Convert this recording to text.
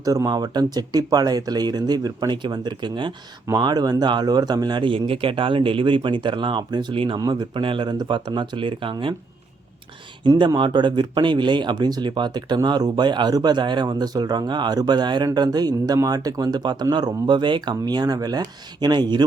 மாவட்டம் செட்டிப்பாளையத்தில் இருந்து விற்பனைக்கு வந்திருக்குங்க. மாடு வந்து ஆல் ஓவர் தமிழ்நாடு எங்கே கேட்டாலும் டெலிவரி பண்ணி தரலாம் அப்படின்னு சொல்லி நம்ம விற்பனையாளர் வந்து பார்த்தோம்னா சொல்லியிருக்காங்க. இந்த மாட்டோட விற்பனை விலை அப்படின்னு சொல்லி பார்த்துக்கிட்டோம்னா ரூபாய் 60,000 வந்து சொல்கிறாங்க. 60,000ன்றது இந்த மாட்டுக்கு வந்து பார்த்தோம்னா ரொம்பவே கம்மியான விலை. ஏன்னா